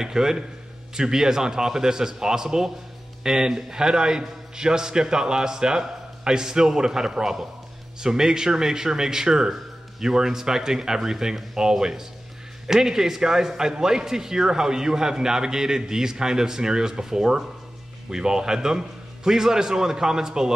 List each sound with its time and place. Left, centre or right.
0.0 s a man's voice: centre